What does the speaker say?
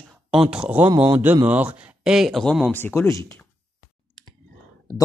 Entre roman de mort et roman psychologique.